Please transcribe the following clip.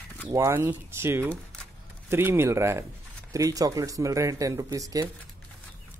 1 2 3 मिल रहा है, 3 चॉकलेट्स मिल रहे हैं 10 रुपीज़ के।